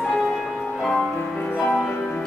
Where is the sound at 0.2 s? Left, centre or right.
Centre.